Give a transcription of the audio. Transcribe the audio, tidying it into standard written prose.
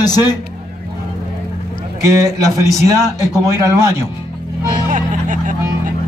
Que la felicidad es como ir al baño.